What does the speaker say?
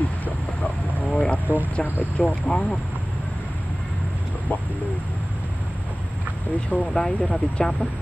ជាប់បដក អូយអត់ព្រមចាប់ឲ្យជាប់អត់ របស់ពីលើ វាឈោងដៃគេថាវាចាប់។